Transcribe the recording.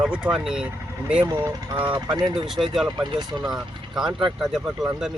ప్రభుత్వాన్ని మేము 12 విశ్వవిద్యాలయాలు పనిచేస్తున్న కాంట్రాక్ట్ అధ్యాపకులందరినీ.